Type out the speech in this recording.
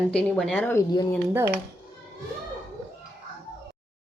Continue બન્યા રહો વિડીયોની અંદર.